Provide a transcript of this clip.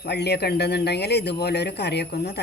വള്ളിയൊക്കെ ഉണ്ടെന്നുണ്ടെങ്കിൽ ഇതുപോലൊരു കറിയൊക്കെ ഒന്ന്.